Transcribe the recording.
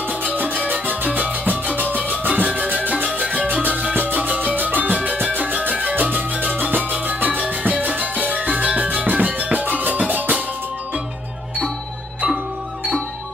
(no speech)